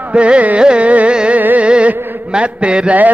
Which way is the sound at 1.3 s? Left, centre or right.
Right.